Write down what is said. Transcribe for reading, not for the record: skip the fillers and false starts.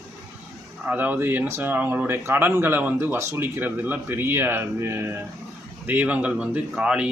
அதாவது என்ன சொல்ல, அவங்களுடைய கடன்களை வந்து வசூலிக்கிறதுல பெரிய தெய்வங்கள் வந்து காளி.